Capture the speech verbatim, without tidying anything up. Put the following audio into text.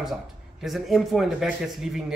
Out. There's an M four in the back that's leaving there.